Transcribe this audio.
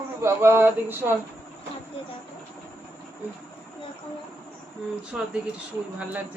বাবা, দেখি সর। সর দেখি, একটু শুই, ভাল লাগছে।